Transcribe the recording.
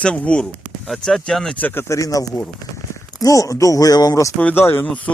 Вгору. А ця тягнеться Катаріна вгору. Ну, довго я вам розповідаю, ну.